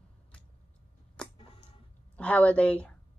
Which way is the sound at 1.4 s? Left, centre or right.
Left.